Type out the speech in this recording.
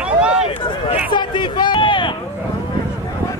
Set defense!